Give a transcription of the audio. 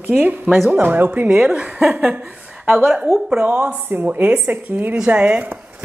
Aqui, mais um não, é o primeiro. Agora, o próximo, esse aqui, ele já é